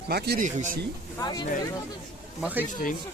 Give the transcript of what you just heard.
Maken jullie ruzie? Nee. Mag ik? Misschien.